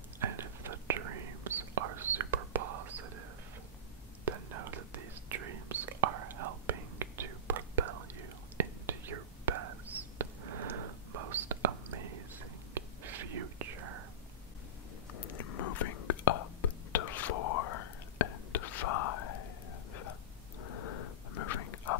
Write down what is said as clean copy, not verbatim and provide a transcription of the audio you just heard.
And if the dreams are super positive, then know that these dreams are helping to propel you into your best, most amazing future. Moving up to 4 and 5. Moving up.